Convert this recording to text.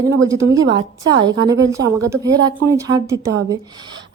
জন্য বলছি তুমি কি বাচ্চা, এখানে ফেলছো, আমাকে তো ফের এক্ষুনি ঝাড় দিতে হবে।